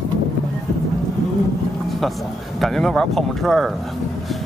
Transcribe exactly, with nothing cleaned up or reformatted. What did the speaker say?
我操，感觉跟玩碰碰车似的。